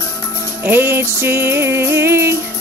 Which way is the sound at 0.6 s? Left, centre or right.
Right.